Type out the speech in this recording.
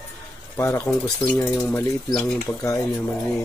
Para kung gusto niya yung maliit lang yung pagkain niya, maliit.